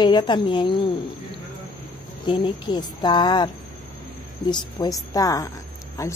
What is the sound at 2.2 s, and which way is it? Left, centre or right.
A woman's voice, centre.